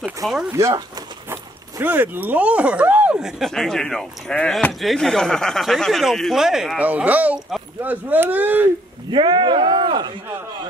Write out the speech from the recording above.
The car? Yeah. Good Lord. Woo! JJ don't care. Yeah, JJ don't play. Oh no. You guys ready? Yeah.